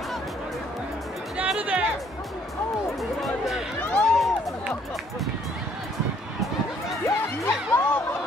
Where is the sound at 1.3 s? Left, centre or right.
Centre.